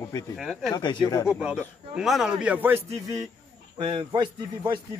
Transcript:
Pe te. Kaka Gérard. Pardon. Nga nalobi ya Voice TV, Voice TV, Voice TV.